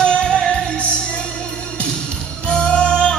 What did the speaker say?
人生。